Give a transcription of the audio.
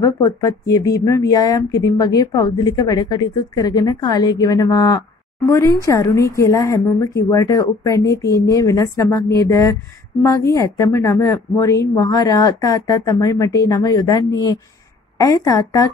පොත්පත් කියවීම, ව්‍යායාම් කිරීම වගේ පෞද්ගලික වැඩ කටයුතුත් කරගෙන කාලය ගෙවනවා. මොරින් චාරුණී කියලා හැමෝම කිව්වට උප්පැන්නේ තියෙන්නේ වෙනස් නමක් නේද? මගේ ඇත්තම නම මොරින් මොහාරා. තාත්තා තමයි මට ඒ නම යොදන්නේ. ඇය තාත්තා.